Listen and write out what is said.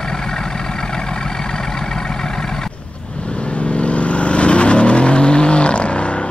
(no speech)